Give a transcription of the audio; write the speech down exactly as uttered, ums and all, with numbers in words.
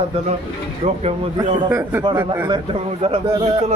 डोक्यामध्ये एवढा पाऊस पडायला लागलाय, त्यामुळे जरा.